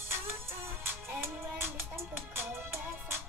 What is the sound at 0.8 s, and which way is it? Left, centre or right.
Music, right.